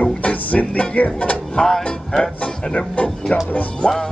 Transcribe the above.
Notice in the air, high hats and emerald colors.